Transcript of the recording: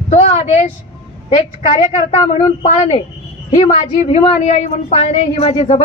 तो आदेश एक कार्यकर्ता म्हणून पाळणे ही माझी, भीम अनुयायी म्हणून पाळणे ही माझी जबाबदारी.